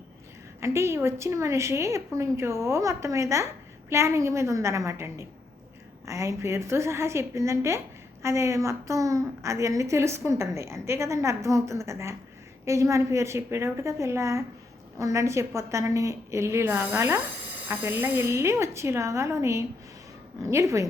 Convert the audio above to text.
అంటే ఈ వచ్చిన మనిషి ఎప్పటి నుంచో మొత్తం మీద ప్లానింగ్ మీద ఉందన్నమాట అండి. ఆయన పేరుతో సహా చెప్పిందంటే అదే మొత్తం అది అన్నీ తెలుసుకుంటుంది అంతే కదండి, అర్థమవుతుంది కదా. యజమాని పేరు చెప్పేటప్పటికి ఆ పిల్ల ఉండండి చెప్పొస్తానని వెళ్ళి లోగాల ఆ పిల్ల వెళ్ళి వచ్చి లోగాలోని వెళ్ళిపోయింది.